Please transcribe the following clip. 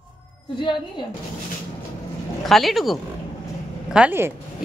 तुझे याद नहीं है? खा लिए डुगू, खा लिए।